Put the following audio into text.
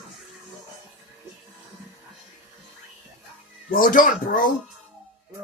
Well done, bro.